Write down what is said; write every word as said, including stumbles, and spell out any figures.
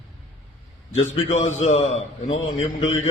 Just because ಏನೋ ನಿಮ್ಗಳಿಗೆ.